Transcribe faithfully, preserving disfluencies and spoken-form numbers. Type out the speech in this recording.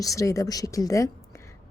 Sırayı da bu şekilde.